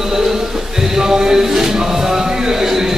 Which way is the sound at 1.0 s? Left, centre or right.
Centre.